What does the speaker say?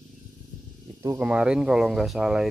Itu kemarin kalau nggak salah.